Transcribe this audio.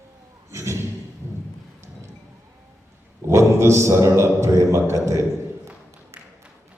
ಒಂದು ಸರಳ ಪ್ರೇಮ ಕತೆ.